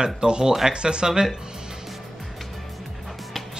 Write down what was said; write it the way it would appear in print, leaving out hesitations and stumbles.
Cut the whole excess of it.